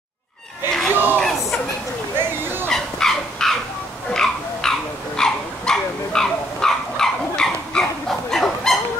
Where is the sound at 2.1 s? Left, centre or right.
Right.